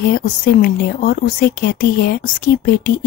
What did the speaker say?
है उससे मिलने और उसे कहती है उसकी बेटी।